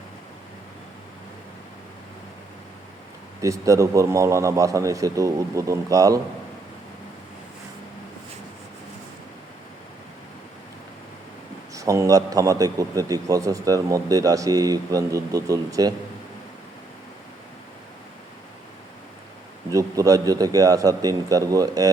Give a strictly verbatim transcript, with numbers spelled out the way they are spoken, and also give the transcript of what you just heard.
তিস্তার উপর মাওলানা ভাসানী সেতু উদ্বোধন কাল। সংঘাত থামাতে কূটনৈতিক প্রচেষ্টার মধ্যেই রাশিয়া ইউক্রেন যুদ্ধ চলছে। যুক্তরাজ্য থেকে আসা তিন কার্গো।